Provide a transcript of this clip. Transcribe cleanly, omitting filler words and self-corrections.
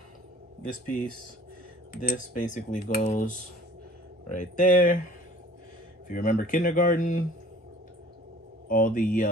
This piece, this basically goes right there. If you remember kindergarten, all the